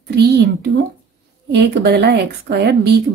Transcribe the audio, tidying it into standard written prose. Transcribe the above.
3 into ஏக்கு பதிலாக X square, பிக்கு.